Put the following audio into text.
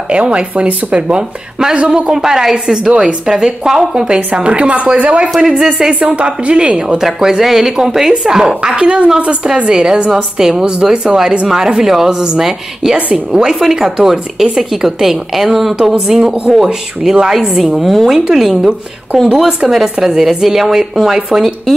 É um iPhone super bom, mas vamos comparar esses dois para ver qual compensa mais. Porque uma coisa é o iPhone 16 ser um top de linha, outra coisa é ele compensar. Bom, aqui nas nossas traseiras nós temos dois celulares maravilhosos, né? E assim, o iPhone 14, esse aqui que eu tenho, é num tomzinho roxo, lilazinho, muito lindo, com duas câmeras traseiras, e ele é um iPhone